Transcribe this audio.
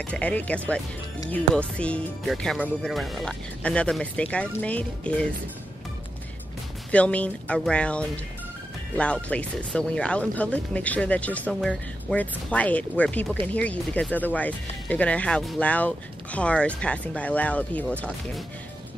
To edit, guess what? You will see your camera moving around a lot. Another mistake I've made is filming around loud places. So when you're out in public, make sure that you're somewhere where it's quiet, where people can hear you, because otherwise you're gonna have loud cars passing by, loud people talking.